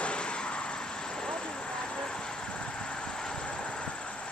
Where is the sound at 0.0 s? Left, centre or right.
Left.